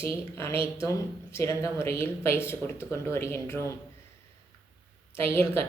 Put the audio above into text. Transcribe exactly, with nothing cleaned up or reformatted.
அனைத்தும் சிறந்த முறையில் பயிற்சி கொடுத்து கொண்டு வருகின்றோம். தையல்.